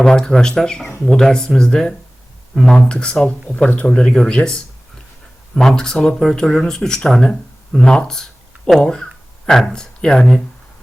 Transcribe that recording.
Arkadaşlar, bu dersimizde mantıksal operatörleri göreceğiz. Mantıksal operatörlerimiz 3 tane. Not, or, and. Yani